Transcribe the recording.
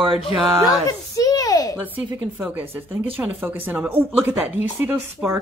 Y'all can see it. Let's see if it can focus. I think it's trying to focus in on me. Oh, look at that. Do you see those sparkles?